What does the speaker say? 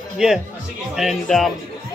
Yeah, and.